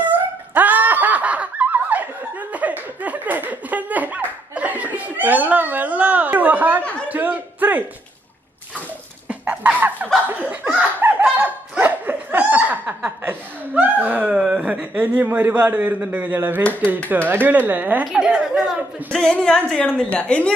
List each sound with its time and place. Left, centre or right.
0.6 s snicker: right
2.5 s chuckle: right
7.1 s a sound: right
9.3 s chicken: right
10.4 s a man's voice: right
11.0 s a sound: right
14.4 s a man's voice: centre
18.1 s a woman's voice: centre
19.1 s a woman's voice: centre